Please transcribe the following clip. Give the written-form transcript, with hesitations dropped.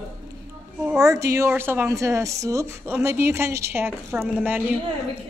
Or do you also want a soup? Or maybe you can check from the menu. Yeah, we can.